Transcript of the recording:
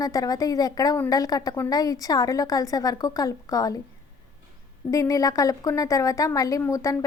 తర్వాత ఇది ఎక్కడ ఉండలు కట్టకుండా ఈ చారులో కలిసే వరకు కలుపుకోవాలి. దీన్ని ఇలా కలుపుకున్న తర్వాత మళ్ళీ మూతను.